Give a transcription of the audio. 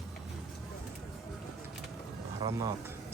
Гранат.